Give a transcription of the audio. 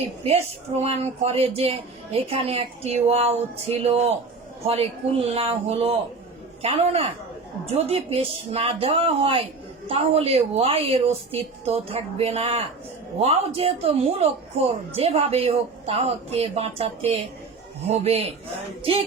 পেশ প্রমাণ করে যে এখানে একটি ওয়াও ছিল, ফলে কুলনা হলো। কেননা যদি পেশ না দেওয়া হয় তাহলে ওয়াই এর অস্তিত্ব থাকবে না। ওয়াও যেহেতু মূল অক্ষর, যেভাবেই হোক তাকে বাঁচাতে হবে। ঠিক।